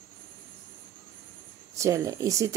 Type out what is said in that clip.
चलें इसी।